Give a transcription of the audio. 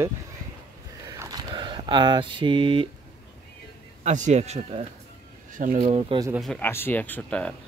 80 100 tyre সামনে ব্যবহার করেছে দর্শক, 80 100 টায়ার।